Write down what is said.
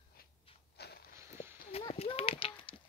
Yok.